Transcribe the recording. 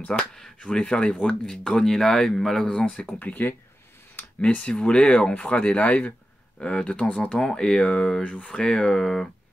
Ça. Je voulais faire des vide-greniers live, mais malheureusement c'est compliqué. Mais si vous voulez, on fera des lives de temps en temps et je vous ferai.